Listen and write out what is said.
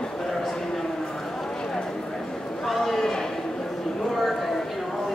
Whether I was female or not. I didn't graduate from college, I didn't live in New York, I, you know, all